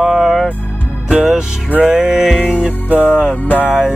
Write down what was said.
the strength of my